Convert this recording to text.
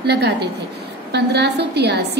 लगाते थे। 1583।